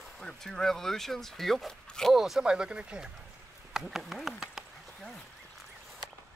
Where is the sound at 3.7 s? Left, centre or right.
Centre.